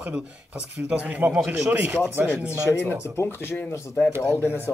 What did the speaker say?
Weil ich habe das Gefühl, das, was ich mache, mache ich schon richtig. Weißt du, Das ist ja eher, der Punkt ist eher so der bei all diesen